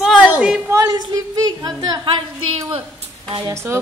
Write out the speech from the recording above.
See, Paul is sleeping after a hard day work. Ah, yeah, so.